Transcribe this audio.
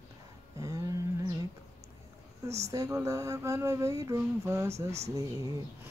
And I snuggled up in my bedroom fast asleep.